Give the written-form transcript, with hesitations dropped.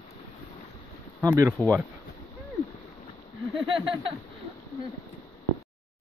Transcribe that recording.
Huh, beautiful wife?